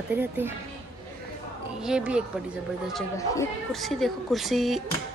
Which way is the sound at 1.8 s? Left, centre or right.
Centre.